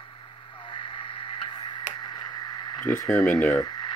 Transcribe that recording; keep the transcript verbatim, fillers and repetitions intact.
Just hear 'em in there.